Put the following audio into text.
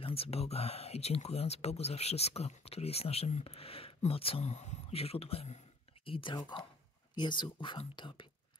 Boga i dziękując Bogu za wszystko, który jest naszym mocą, źródłem i drogą. Jezu, ufam Tobie.